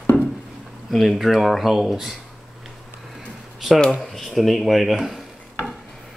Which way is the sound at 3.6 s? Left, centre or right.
Centre.